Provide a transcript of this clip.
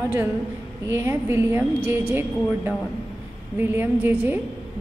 Model ये है William J J Gordon, William J J.